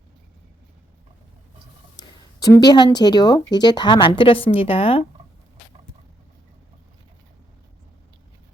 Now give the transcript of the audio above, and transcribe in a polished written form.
준비한 재료 이제 다 만들었습니다.